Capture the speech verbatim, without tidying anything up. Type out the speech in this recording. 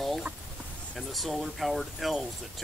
And the solar-powered elves that